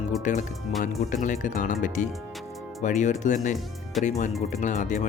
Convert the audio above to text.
മാൻകൂട്ടങ്ങളെയൊക്കെ കാണാൻ പറ്റി. വഴിയോരത്ത് തന്നെ ഇത്രയും മാൻകൂട്ടങ്ങളെ ആദ്യമായിട്ട്.